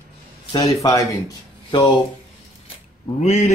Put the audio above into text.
35 inch. So really